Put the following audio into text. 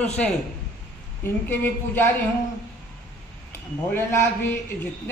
से इनके भी पुजारी हूँ। भोलेनाथ भी जितने।